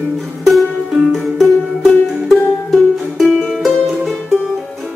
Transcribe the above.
(no speech)